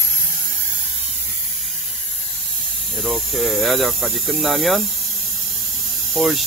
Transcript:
이렇게 외화 작업까지 끝나면 홀.